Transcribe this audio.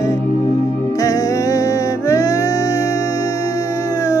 Te veo.